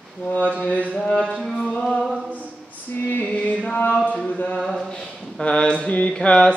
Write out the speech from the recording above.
What is that to us? See thou to that. And he cast